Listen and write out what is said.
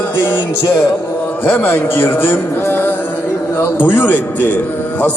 Deyince hemen girdim. Buyur etti.